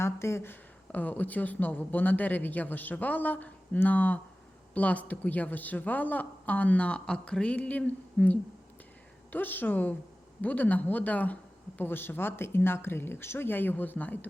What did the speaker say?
Оці основи, бо на дереві я вишивала, на пластику я вишивала, а на акрилі ні. Тож буде нагода повишивати і на акрилі, якщо я його знайду.